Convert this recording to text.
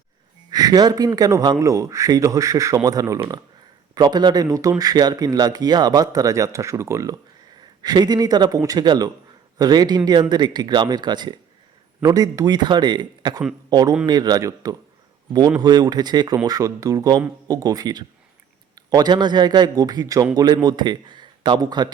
শেয়ারপিন কেন ভাঙল সেই রহস্যের সমাধান হলো না। প্রপেলারে নূতন শেয়ারপিন লাগিয়ে আবার তারা যাত্রা শুরু করল। সেই দিনই তারা পৌঁছে গেল রেড ইন্ডিয়ানদের একটি গ্রামের কাছে। নদীর দুই ধারে এখন অরণ্যের রাজত্ব। বন হয়ে উঠেছে ক্রমশ দুর্গম ও গভীর। অজানা জায়গায় গভীর জঙ্গলের মধ্যে তাঁবু খাটিয়ে।